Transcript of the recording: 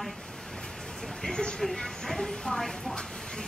This is route 751 to